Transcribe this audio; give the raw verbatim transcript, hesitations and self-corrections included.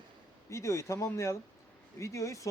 Videoyu tamamlayalım. Videoyu son